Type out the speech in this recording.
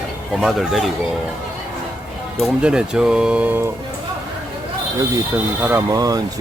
꼬마들 데리고 조금 전에 저 여기 있던 사람은.